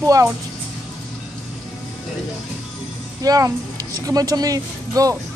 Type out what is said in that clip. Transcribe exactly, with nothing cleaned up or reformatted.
Poo out. Yeah, so my tummy go.